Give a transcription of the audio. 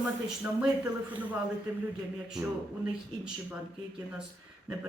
Автоматично ми телефонували тим людям, якщо у них інші банки, які в нас не.